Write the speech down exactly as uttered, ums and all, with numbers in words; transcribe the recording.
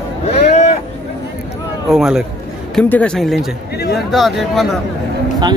ओ मालक, किमती काय सांगितलं यांच्या? एक दहा, एक पंधरा.